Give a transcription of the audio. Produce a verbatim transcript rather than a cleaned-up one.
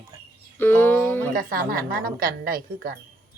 อื อ๋อ มันก็สามารถมานำกันได้คือกัน